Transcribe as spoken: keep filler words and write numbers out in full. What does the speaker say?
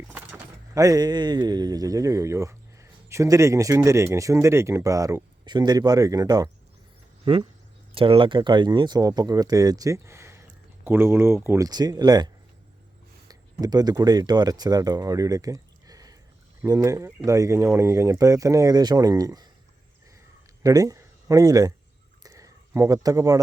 അയ്യോ, ശുന്ദരിയാക്കണ്, ശുന്ദരിയാക്കണ്, ശുന്ദരിയാക്കണ്. പാറു ശുന്ദരി പാറു വയ്ക്കണം കേട്ടോ. ചെള്ളൊക്കെ കഴിഞ്ഞ് സോപ്പൊക്കെ തേച്ച് കുളു കുളു കുളിച്ച് അല്ലേ. ഇതിപ്പോൾ ഇത് കൂടെ ഇട്ട് ഉരച്ചതാട്ടോ അവിടെ ഇവിടെയൊക്കെ. ഇനി ഒന്ന് ഇതായി കഴിഞ്ഞാൽ ഉണങ്ങി കഴിഞ്ഞാൽ, ഇപ്പോൾ തന്നെ ഏകദേശം ഉണങ്ങി. റെഡി, ഉണങ്ങിയില്ലേ? മുഖത്തൊക്കെ പാടാ.